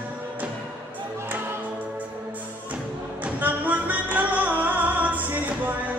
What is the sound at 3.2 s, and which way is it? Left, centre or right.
Music, right.